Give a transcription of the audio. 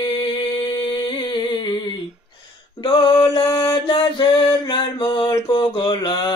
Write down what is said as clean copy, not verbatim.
Dola na ser nar mol pogola.